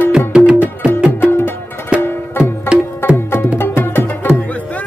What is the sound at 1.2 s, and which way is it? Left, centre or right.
Music, left.